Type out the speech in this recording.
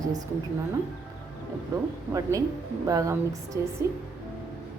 చేసుకుంటున్నాను. ఇప్పుడు వాటిని బాగా మిక్స్ చేసి.